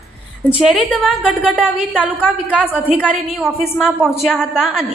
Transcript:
ઝેરી દવા ગટગટાવી તાલુકા વિકાસ અધિકારીની ઓફિસમાં પહોંચ્યા હતા અને.